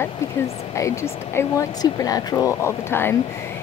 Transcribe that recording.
Because I want Supernatural all the time.